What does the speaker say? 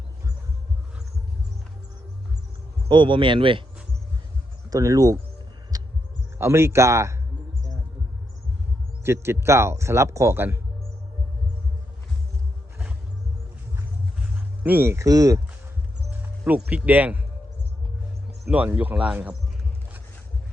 โอ้บ่แมนเว้ย ตัวนี้ลูก อเมริกา 779 สลับคอกัน นี่คือ ลูกพริกแดง นอนอยู่ข้างล่างครับ